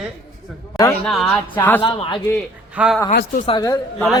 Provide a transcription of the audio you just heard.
आहे ना, आज चहाला मागे. हाच तो सागर याला.